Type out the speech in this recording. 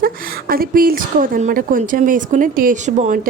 అది పీల్చుకోదు అనమాట. కొంచెం వేసుకునే టేస్ట్ బాగుంటుంది.